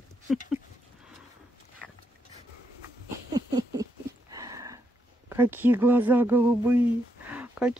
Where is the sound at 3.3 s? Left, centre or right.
Centre.